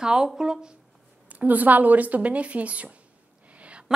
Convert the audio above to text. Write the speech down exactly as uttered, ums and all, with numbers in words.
Cálculo dos valores do benefício.